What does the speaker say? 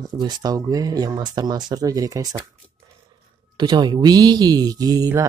Gue setahu gue yang master-master tuh jadi Kaiser. Tuh coy, wih gila.